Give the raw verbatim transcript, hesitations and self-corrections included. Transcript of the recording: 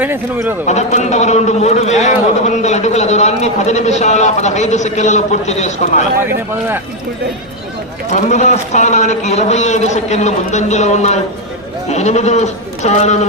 పదకొండవ రౌండ్ మూడు వేల మూడు వందల అడుగుల దూరాన్ని పది నిమిషాల పదహైదు సెకండ్లలో పూర్తి చేసుకున్నారు. తొమ్మిదవ స్థానానికి ఇరవై ఐదు సెకండ్లు ముందంజలో ఉన్నాయి. ఎనిమిదవ స్థానంలో.